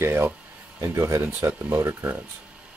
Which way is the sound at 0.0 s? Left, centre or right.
Right.